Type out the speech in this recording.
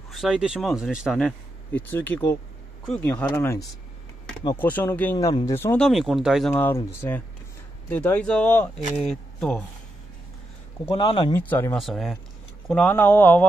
塞いでしまうんですね、下ね。通気口。空気が入らないんです。まあ、故障の原因になるんで、そのためにこの台座があるんですね。で、台座は、ここの穴3つありますよね。この穴を合わ